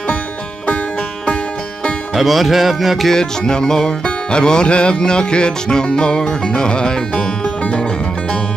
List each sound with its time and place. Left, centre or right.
2.1 s music: centre
3.1 s music: centre